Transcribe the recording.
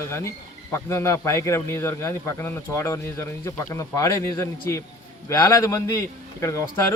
కానీ, పక్కనున్న పాయకరావు నియోజకవర్గం కానీ, పక్కనున్న చోడవరం నియోజకవర్గం నుంచి, పక్కన పాడే నియోజకవర్గం నుంచి వేలాది మంది ఇక్కడికి వస్తారు.